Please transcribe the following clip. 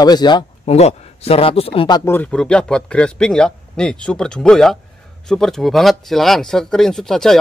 Wes ya, monggo Rp140.000 buat grasping ya. Nih super jumbo ya. Super jumbo banget, silakan screenshot saja ya.